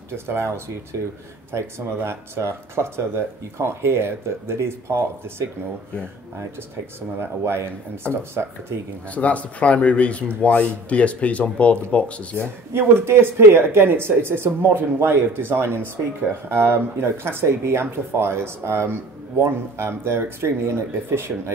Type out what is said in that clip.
Just allows you to take some of that clutter that you can't hear that is part of the signal. Yeah. It just takes some of that away and stops that fatiguing happening. So that's the primary reason why DSP's on board the boxes, yeah? Yeah, well, the DSP, again, it's a modern way of designing a speaker. You know, Class AB amplifiers, they're extremely inefficient.